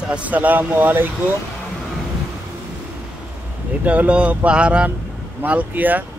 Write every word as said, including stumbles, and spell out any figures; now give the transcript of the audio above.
আসসালামু আলাইকুম। এটা হলো পাহারান মালকিয়া।